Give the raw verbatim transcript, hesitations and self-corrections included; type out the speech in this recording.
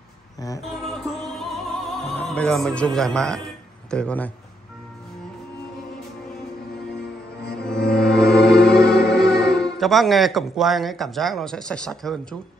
Đấy. Đấy, bây giờ mình dùng giải mã từ con này. Các bác nghe cổng quang ấy, cảm giác nó sẽ sạch sạch hơn chút.